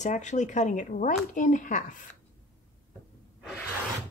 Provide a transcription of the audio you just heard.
It's actually cutting it right in half.